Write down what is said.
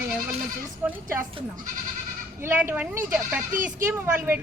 ఎవరిని తీసుకొని చేస్తున్నాం. ఇలాంటివన్నీ ప్రతి స్కీమ్ వాళ్ళు.